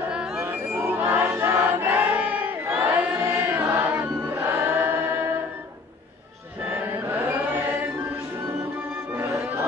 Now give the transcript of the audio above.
Ne pourra jamais calmer ma douleur. J'aimerais toujours.